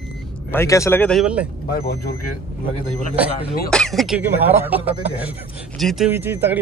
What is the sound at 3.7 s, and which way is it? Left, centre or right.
Speech, centre.